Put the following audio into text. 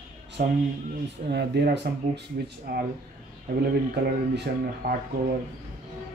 There are some books which are available in color edition, hardcover.